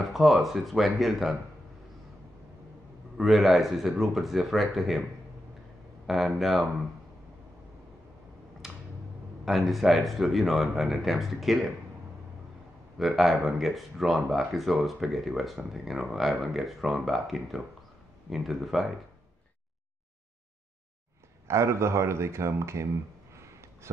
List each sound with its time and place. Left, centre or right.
0.0 s speech: centre
3.2 s speech: centre
6.0 s speech: centre
8.6 s a sound: centre
9.4 s speech: centre
13.0 s speech: centre
21.5 s speech: right
23.3 s a sound: right